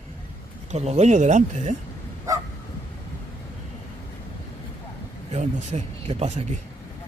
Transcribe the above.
Con los dueños delante, ¿eh? Yo no sé qué pasa aquí.